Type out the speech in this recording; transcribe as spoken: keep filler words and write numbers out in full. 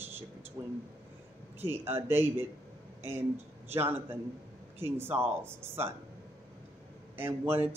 Between King, uh, David and Jonathan, King Saul's son, and wanted.